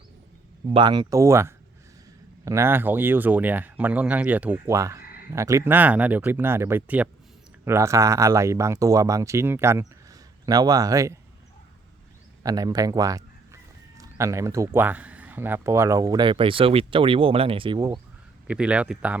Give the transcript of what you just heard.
บางตัว นะของ Isuzu เนี่ยมันค่อนข้างที่จะถูกกว่านะคลิปหน้านะเดี๋ยวคลิปหน้าเดี๋ยวไปเทียบ ราคาอะไหล่บางตัวบางชิ้นกัน นะว่าเฮ้ย อันไหนมันแพงกว่า อันไหนมันถูกกว่านะครับเพราะว่าเราได้ไป service เจ้ารีโวมาแล้วนี่ซีโวคลิปที่แล้วติดตาม